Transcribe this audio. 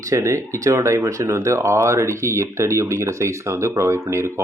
கிச்சனோட dimension வந்து 6 அடிக்கு 8 அடி அப்படிங்கிற சைஸில் வந்து ப்ரொவைட் பண்ணியிருக்கோம்.